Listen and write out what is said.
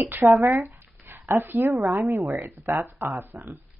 Trevor, a few rhyming words. That's awesome.